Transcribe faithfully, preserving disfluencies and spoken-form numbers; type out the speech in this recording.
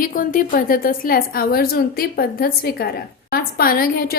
कोणती पद्धत असल्यास आवर्जून ती पद्धत स्वीकारा. पाच पानं घ्यायची.